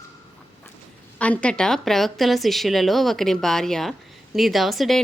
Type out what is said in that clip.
అంతటా ప్రవక్తల శిష్యులలో ఒకని భార్య, నీ దాసుడైన